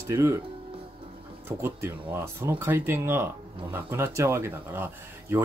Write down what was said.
してるとこっていうのは、その回転がもうなくなっちゃうわけだから、よ